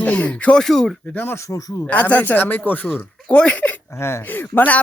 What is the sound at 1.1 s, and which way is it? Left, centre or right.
Speech, left.